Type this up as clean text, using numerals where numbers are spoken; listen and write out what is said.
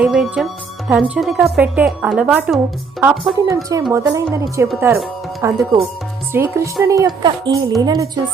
నైవేద్యం తంచనగా పెట్టే అలవాటు అప్పటి నుంచే మొదలైందని చెబుతారు. అందుకు శ్రీకృష్ణుని యొక్క ఈ లీలలు చూసి.